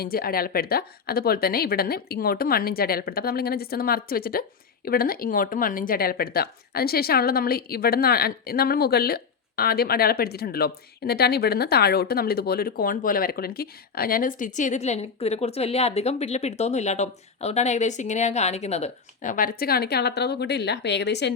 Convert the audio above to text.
Inch അടയാളപ്പെടുത്തുക. അതുപോലെ തന്നെ ഇവിടെ നിന്ന് ഇങ്ങോട്ടും 1 ഇഞ്ച് അടയാളപ്പെടുത്തുക. അപ്പോൾ നമ്മളിങ്ങനെ ജസ്റ്റ് ഒന്ന് മറിച്ച് വെച്ചിട്ട് ഇവിടെ നിന്ന് ഇങ്ങോട്ടും 1 ഇഞ്ച് അടയാളപ്പെടുത്തുക. അതിനുശേഷമാണല്ലോ നമ്മൾ ഇവിടെ നിന്ന് നമ്മൾ മുകളിൽ ആദ്യം അടയാളപ്പെടുത്തിയിട്ടുണ്ടല്ലോ. എന്നിട്ടാണ് ഇവിടുന്ന് താഴോട്ട് നമ്മൾ ഇതുപോലെ ഒരു കോൺ പോലെ വരക്കുള്ളൂ. ഞാൻ സ്റ്റിച്ച് ചെയ്തിട്ടില്ല, എനിക്ക് ഇതിനെക്കുറിച്ച് വലിയ അധികം പിടുത്തമൊന്നും ഇല്ല കേട്ടോ. അതുകൊണ്ടാണ് ഏകദേശം ഇങ്ങനെ ഞാൻ കാണിക്കുന്നത്. വരച്ച് കാണിക്കാനുള്ള അത്ര ഒന്നും കൂടി ഇല്ല. അപ്പോൾ ഏകദേശം.